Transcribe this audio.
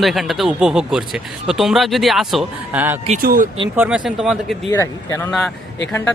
এখানটাতে উপভোগ করছে। তো তোমরা যদি আসো, কিছু ইনফরমেশন তোমাদেরকে দিয়ে রাখি, কেননা এখানটা।